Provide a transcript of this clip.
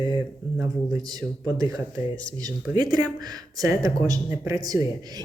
На вулицю подихати свіжим повітрям, це також не працює.